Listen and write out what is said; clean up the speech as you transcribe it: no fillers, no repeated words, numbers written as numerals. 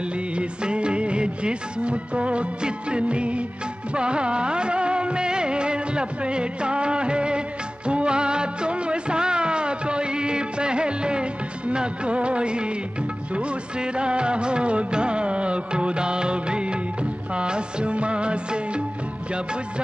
से जिस्म को कितनी बहारों में लपेटा है, हुआ तुम सा कोई पहले न कोई दूसरा होगा। खुदा भी आसमां से जब।